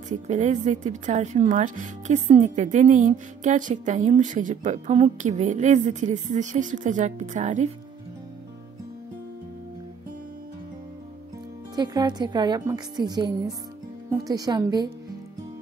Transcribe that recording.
Ve lezzetli bir tarifim var. Kesinlikle deneyin. Gerçekten yumuşacık, böyle pamuk gibi lezzetiyle sizi şaşırtacak bir tarif. Tekrar tekrar yapmak isteyeceğiniz muhteşem bir